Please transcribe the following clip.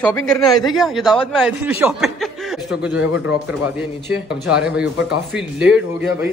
Shopping करने आए थे क्या? ये दावत में आए थे शॉपिंग। गेस्टों को जो है वो ड्रॉप करवा दिया नीचे। अब जा रहे हैं भाई ऊपर, काफी लेट हो गया भाई।